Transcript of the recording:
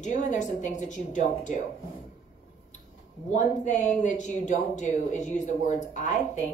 Do and there's some things that you don't do. One thing that you don't do is use the words "I think."